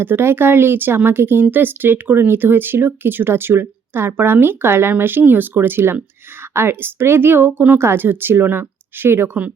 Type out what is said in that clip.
এতটাই কার্লি যে আমাকে কিন্তু স্ট্রেট করে নিতে হয়েছিল কিছুটা চুল। তারপর আমি curler machine use করেছিলাম, আর স্প্রে দিয়েও কোনো কাজ হচ্ছিল না সেই রকম।